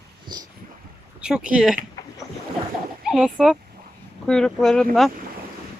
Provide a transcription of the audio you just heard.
Çok iyi. Nasıl? Kuyruklarından.